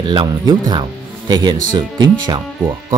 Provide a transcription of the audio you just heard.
Lòng hiếu thảo, thể hiện sự kính trọng của con.